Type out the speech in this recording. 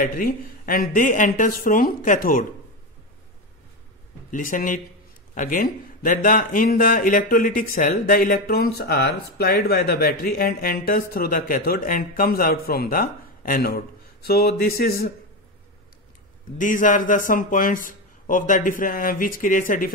Battery and they enters from cathode. Listen it again, that in the electrolytic cell the electrons are supplied by the battery and enters through the cathode and comes out from the anode. So these are the some points of the different which creates a difference.